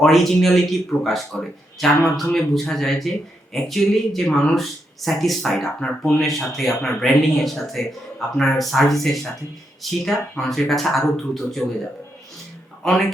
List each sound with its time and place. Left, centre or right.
0.0 s a man's voice: centre
12.8 s a man's voice: centre